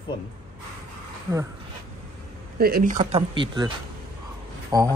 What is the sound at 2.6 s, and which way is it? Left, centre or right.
Speech, right.